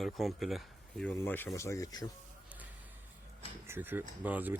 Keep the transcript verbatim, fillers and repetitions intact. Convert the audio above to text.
Komple yolma aşamasına geçiyorum. Çünkü bazı